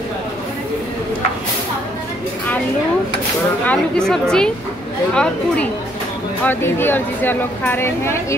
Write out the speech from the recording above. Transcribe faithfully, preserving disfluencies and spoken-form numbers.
आलू आलू की सब्जी और पूड़ी, और दीदी और जीजा लोग खा रहे हैं।